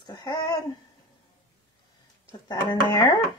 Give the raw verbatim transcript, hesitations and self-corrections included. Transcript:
Go ahead, put that in there.